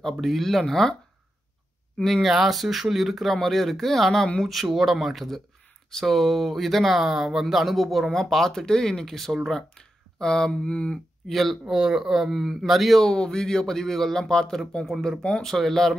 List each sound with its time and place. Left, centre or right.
0.0 s speech: centre
2.2 s speech: centre
3.3 s speech: centre
8.1 s speech: centre
9.6 s a sound: centre
10.5 s speech: left
11.2 s speech: centre
11.6 s speech: centre
12.1 s speech: centre
13.1 s speech: centre